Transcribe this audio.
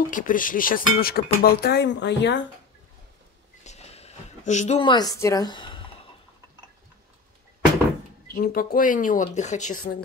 Пришли, сейчас немножко поболтаем, а я жду мастера. Ни покоя, ни отдыха, честно говоря.